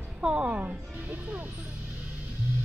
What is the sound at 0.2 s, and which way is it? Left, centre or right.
Speech, right.